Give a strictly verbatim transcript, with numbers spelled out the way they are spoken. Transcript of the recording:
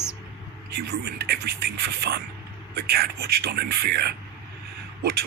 He ruined everything for fun. The cat watched on in fear. What